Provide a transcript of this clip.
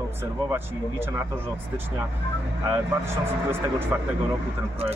Obserwować i liczę na to, że od stycznia 2024 roku ten projekt.